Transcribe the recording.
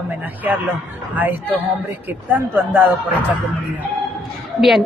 Homenajearlos a estos hombres que tanto han dado por esta comunidad. Bien.